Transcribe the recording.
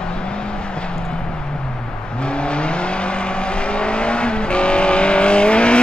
(no speech)